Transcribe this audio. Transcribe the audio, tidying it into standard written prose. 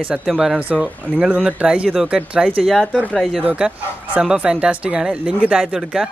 സത്യം പറയണം. So നിങ്ങളിതൊന്ന് try ചെയ്ത് നോക്കുക, ട്രൈ ചെയ്യാത്തവർ ട്രൈ ചെയ്ത് നോക്കുക. സംഭവം ഫാൻറ്റാസ്റ്റിക് ആണ്. ലിങ്ക് താഴത്ത് കൊടുക്കുക.